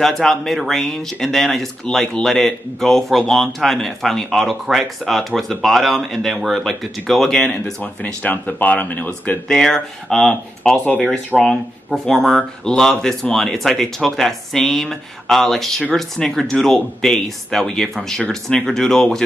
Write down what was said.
Duds out mid-range, and then I just like let it go for a long time, and it finally autocorrects towards the bottom, and then we're like good to go again. And this one finished down to the bottom, and it was good there. Also a very strong performer. Love this one. It's like they took that same like Sugared Snickerdoodle base that we get from Sugared Snickerdoodle, which